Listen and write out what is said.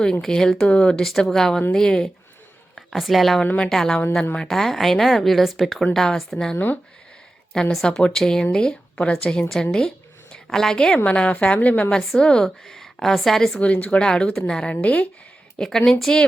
ఇంక హెల్త్ డిస్టర్బ్గా ఉంది, అసలు ఎలా ఉండమంటే అలా ఉందన్నమాట. అయినా వీడియోస్ పెట్టుకుంటా వస్తున్నాను. నన్ను సపోర్ట్ చేయండి, ప్రోత్సహించండి. అలాగే మన ఫ్యామిలీ మెంబర్స్ శారీస్ గురించి కూడా అడుగుతున్నారండి. ఇక్కడి నుంచి.